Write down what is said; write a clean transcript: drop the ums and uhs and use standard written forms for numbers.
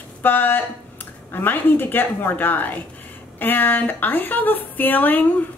But I might need to get more dye. And I have a feeling